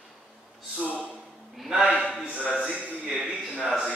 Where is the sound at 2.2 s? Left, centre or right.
Centre.